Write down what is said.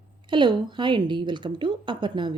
Hello hi అండి, welcome to Aparna.